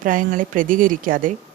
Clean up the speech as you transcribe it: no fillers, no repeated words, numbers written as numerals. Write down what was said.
അഭിപ്രായങ്ങളെ പ്രതികരിക്കാതെ.